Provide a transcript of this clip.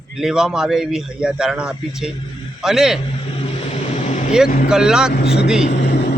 લેવામાં આવે એવી હૈયાધારણા આપી છે અને 1 કલાક સુધી.